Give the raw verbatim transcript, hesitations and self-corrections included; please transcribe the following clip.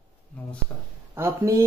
নমস্কার। আপনি।